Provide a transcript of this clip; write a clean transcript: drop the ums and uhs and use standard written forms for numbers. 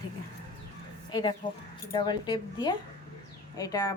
থেকে। এই দেখো, ডাবল টেপ দিয়ে এটা।